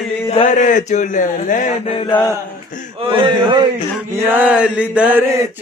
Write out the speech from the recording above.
धरे चुले लेनला, ओए ओए घुमियाली धरे।